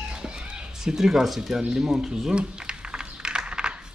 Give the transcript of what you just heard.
Sitrik asit yani limon tuzu.